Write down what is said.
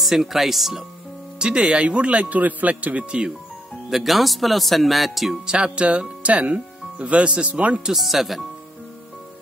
In Christ's love. Today I would like to reflect with you the Gospel of St. Matthew, chapter 10, verses 1 to 7.